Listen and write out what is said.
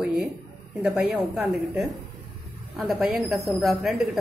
போய் இந்த பையன் உட்காந்துக்கிட்டு அந்த பையன்கிட்ட சொல்கிறா, ஃப்ரெண்டுக்கிட்ட.